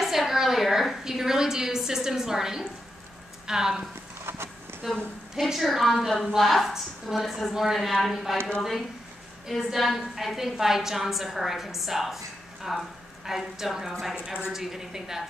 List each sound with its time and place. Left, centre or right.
0.0 s a sound: centre
3.4 s a woman's voice: centre
4.2 s a sound: right
4.8 s a woman's voice: centre
5.5 s a woman's voice: centre
9.7 s a woman's voice: centre